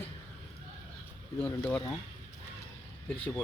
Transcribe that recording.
இதுவும் 2 வாரம் பிரித்து போட்டு.